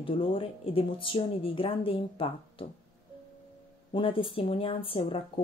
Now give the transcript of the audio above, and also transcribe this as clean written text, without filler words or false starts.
Dolore ed emozioni di grande impatto. Una testimonianza e un racconto.